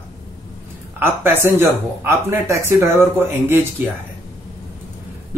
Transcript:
आप पैसेंजर हो, आपने टैक्सी ड्राइवर को एंगेज किया है।